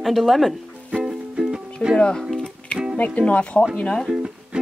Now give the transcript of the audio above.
And a lemon. So we got to make the knife hot, you know.